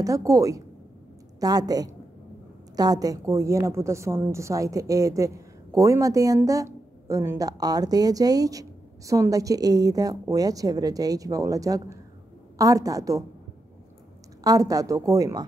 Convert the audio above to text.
Da qoy. Dade. Dade, qoy. Yenə bu da sonuncu saiti E-dir. Qoyma deyəndə önündə ar deyəcəyik. Sondakı E-yi də O-ya çevirəcəyik və olacaq ardado. Ardado, qoyma.